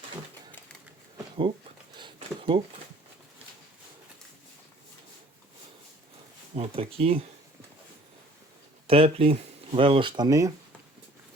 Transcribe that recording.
Хоп, хоп. Отакі теплі велоштани.